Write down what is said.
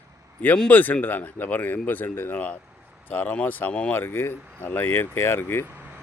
80 send தாங்க. இந்த பாருங்கள், 80 சென்ட் நல்லா தரமாக சமமாக இருக்குது, நல்லா இயற்கையாக இருக்குது.